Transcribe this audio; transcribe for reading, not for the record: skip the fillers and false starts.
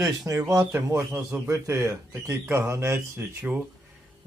Медичної вати можна зробити такий каганець, свічу.